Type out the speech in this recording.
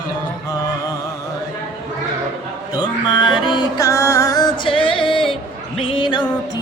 হয়। তোমার কাছে মিনতি।